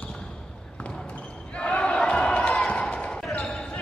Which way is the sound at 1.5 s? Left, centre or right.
Left.